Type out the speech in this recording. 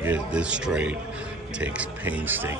Get this straight takes painstaking.